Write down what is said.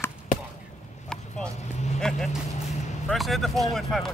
Fuck. Watch the phone. First to hit the phone wins 500.